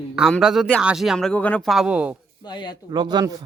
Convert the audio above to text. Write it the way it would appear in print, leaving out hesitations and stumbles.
আমরা যদি আসি, আমরা কি ওখানে পাবো লোকজন?